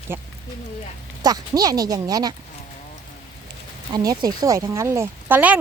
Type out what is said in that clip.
เนี่ย ที่มืออ่ะ จ้ะเนี่ยอย่างเงี้ยเนี่ย อันเนี้ยสวยๆทั้งนั้นเลย ตอนแรก